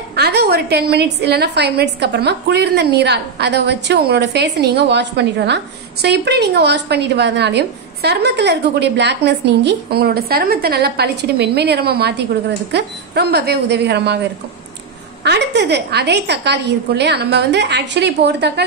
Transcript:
அதை ஒரு 10 மினிட்ஸ் இல்லைன்னா 5 மினிட்ஸ்க்கு அப்புறமா குளிர்ந்த நீரால் அதை வச்சு உங்களோட ஃபேஸை நீங்கள் வாஷ் பண்ணிட்டு வரலாம். ஸோ இப்படி நீங்கள் வாஷ் பண்ணிட்டு வரதுனாலையும் சருமத்தில் இருக்கக்கூடிய பிளாக்னஸ் நீங்கி உங்களோட சருமத்தை நல்லா பளிச்சிட்டு மென்மை நிறமாக மாற்றி கொடுக்கறதுக்கு ரொம்பவே உதவிகரமாக இருக்கும். அடுத்தது அதே தக்காளி இருக்கும் இல்லையா, நம்ம வந்து ஆக்சுவலி இப்போ ஒரு தக்காளி